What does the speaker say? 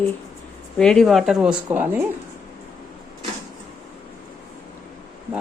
వేడి వాటర్ పోసుకోవాలి.